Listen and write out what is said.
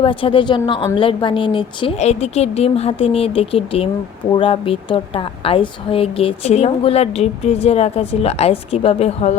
বাচ্চাদের জন্য অমলেট বানিয়ে নিচ্ছি। এইদিকে ডিম হাতে নিয়ে দেখি ডিম পুরা ভিতরটা আইস হয়ে গিয়েছিল। ডিমগুলা ডিপ ফ্রিজে রাখা ছিল, আইস কিভাবে হলো।